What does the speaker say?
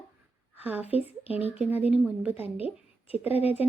ഹാഫിസ് എണീക്കുന്നതിനു മുൻപ് തന്റെ ചിത്രരചന.